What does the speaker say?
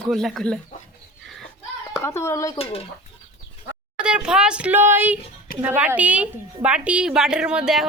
গোলা গোলা। কত বড় লই করবো? আমাদের ফার্স্ট লই না বাটি, বাটির মধ্যে এখন।